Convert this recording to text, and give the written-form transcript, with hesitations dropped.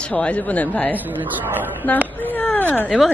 丑还是不能拍？有点丑。哪会啊？有没有？